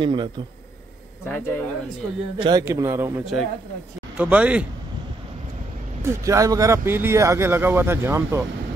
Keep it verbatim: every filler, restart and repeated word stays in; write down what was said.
नहीं बना तो चाय चाय चाय की बना रहा हूँ मैं चाय। तो भाई चाय वगैरह पी ली है, आगे लगा हुआ था जाम तो।